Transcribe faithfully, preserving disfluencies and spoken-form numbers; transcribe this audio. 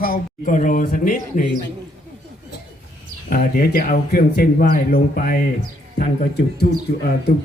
ก็รอสักนิดหนึ่ง เดี๋ยวจะเอาเครื่องเส้นไหว้ลงไป ท่านก็จุดธูปจุดธูป.